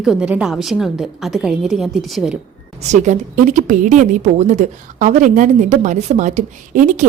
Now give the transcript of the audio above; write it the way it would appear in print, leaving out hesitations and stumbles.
എനിക്ക് ഒന്ന് രണ്ട് ആവശ്യങ്ങളുണ്ട്, അത് കഴിഞ്ഞിട്ട് ഞാൻ തിരിച്ചു വരും. ശ്രീകാന്ത്, എനിക്ക് പേടിയാ നീ പോകുന്നത്. അവരെങ്ങാനും നിന്റെ മനസ്സ് മാറ്റും. എനിക്ക്.